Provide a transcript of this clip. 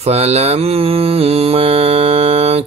فلما.